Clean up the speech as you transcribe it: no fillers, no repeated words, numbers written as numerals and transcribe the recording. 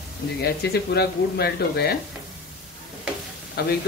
देखिए अच्छे से पूरा गुड़ मेल्ट हो गया है। अब एक दो